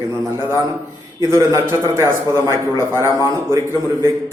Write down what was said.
നല്ലതാണ്. ഇതൊരു നക്ഷത്രത്തെ ആസ്പദമാക്കിയുള്ള ഫലമാണ്. ഒരിക്കലും ഒരു വ്യക്തി.